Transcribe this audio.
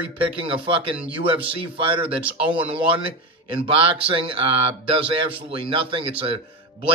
Picking a fucking UFC fighter that's 0-1 in boxing does absolutely nothing. It's a